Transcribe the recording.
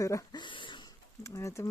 Тому